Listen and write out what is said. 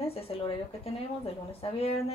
Es el horario que tenemos de lunes a viernes.